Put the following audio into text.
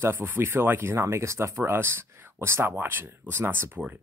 Stuff. If we feel like he's not making stuff for us, let's stop watching it. Let's not support it.